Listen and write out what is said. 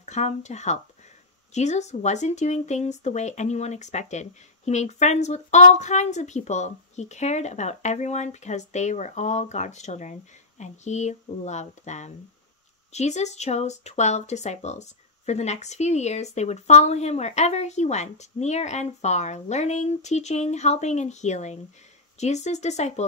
Come to help. Jesus wasn't doing things the way anyone expected. He made friends with all kinds of people. He cared about everyone because they were all God's children, and he loved them. Jesus chose 12 disciples. For the next few years, they would follow him wherever he went, near and far, learning, teaching, helping, and healing. Jesus' disciples